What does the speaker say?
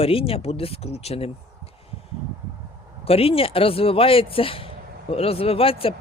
Коріння буде скрученим. Коріння розвивається.